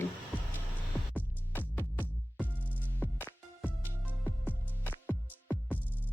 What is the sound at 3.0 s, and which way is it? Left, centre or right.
Music, left.